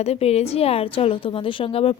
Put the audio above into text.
পেরেছি। আর চলো তোমাদের সঙ্গে আবার।